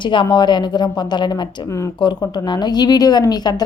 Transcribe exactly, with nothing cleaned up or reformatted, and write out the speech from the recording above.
మంచిగా అమ్మవారి అనుగ్రహం పొందాలని మర్చి కోరుకుంటున్నాను. ఈ వీడియో కానీ మీకు అందరికీ.